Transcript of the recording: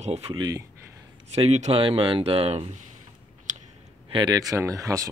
Hopefully save you time and headaches and hassle.